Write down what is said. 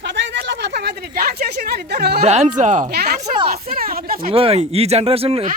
15 ఏళ్ళ పాప మాదిరి డాన్స్ చేసినారు ఇద్దరు. డాన్సా? డాన్స్ బస్సులో అందరు. ఇంగో ఈ జనరేషన్.